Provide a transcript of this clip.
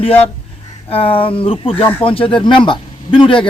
রূপপুর গ্রাম পঞ্চায়েতের মেম্বার বিনুরিয়া।